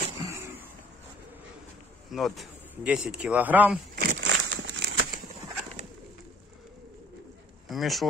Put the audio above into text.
Вот 10 килограмм. В.